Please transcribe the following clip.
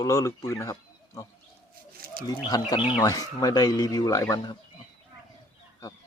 เลอร์ลูกปืนนะครับเนาะ ลิ้นพันกันนิดหน่อย ไม่ได้รีวิวหลายวันนะครับ ครับ